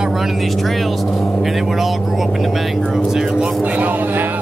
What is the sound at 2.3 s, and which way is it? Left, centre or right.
Vehicle, centre.